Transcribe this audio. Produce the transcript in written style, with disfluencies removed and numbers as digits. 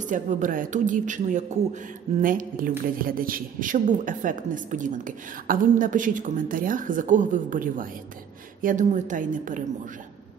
Як вибирає ту дівчину, яку не люблять глядачі, щоб був ефект несподіванки. А ви напишіть в коментарях, за кого ви вболіваєте. Я думаю, та й не переможе.